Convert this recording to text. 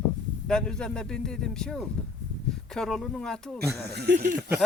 Ben üzerine bindiydim şey oldu. Köroğlu'nun atı oldu. Yani.